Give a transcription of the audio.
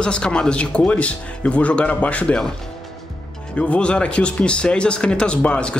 As camadas de cores eu vou jogar abaixo dela. Eu vou usar aqui os pincéis e as canetas básicas.